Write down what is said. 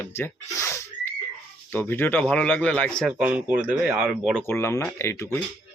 তো ভিডিওটা ভালো লাগলে like share comment করে দেবে। আর বড় করলাম না, এইটুকুই।